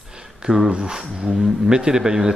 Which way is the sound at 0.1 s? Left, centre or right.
Right.